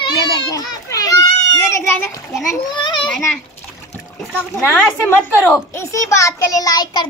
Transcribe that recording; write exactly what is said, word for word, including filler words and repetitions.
ये देखें, ये देख रहा है ना, ये ना, ये ना, ना ऐसे मत करो। इसी बात के लिए लाइक कर।